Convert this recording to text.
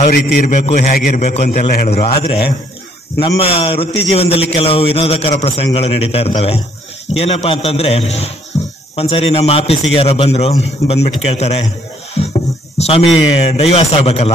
ಯಾವ ರೀತಿ ಇರಬೇಕು, ಹೇಗಿರಬೇಕು ಅಂತೆಲ್ಲ ಹೇಳಿದ್ರು. ಆದರೆ ನಮ್ಮ ವೃತ್ತಿ ಜೀವನದಲ್ಲಿ ಕೆಲವು ವಿನೋದಕರ ಪ್ರಸಂಗಗಳು ನಡೀತಾ ಇರ್ತವೆ. ಏನಪ್ಪ ಅಂತಂದರೆ, ಒಂದ್ಸರಿ ನಮ್ಮ ಆಫೀಸಿಗೆ ಯಾರೋ ಬಂದರು, ಬಂದ್ಬಿಟ್ಟು ಕೇಳ್ತಾರೆ, ಸ್ವಾಮಿ ಡೈವರ್ಸ್ ಆಗ್ಬೇಕಲ್ಲ.